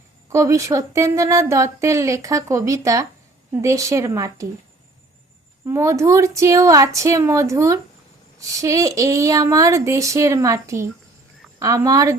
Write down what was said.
কবি সত্যেন্দ্রনাথ দত্তের লেখা কবিতা দেশের মাটি। মধুর চেয়েও আছে মধুর সে এই আমার দেশের মাটি, আমার।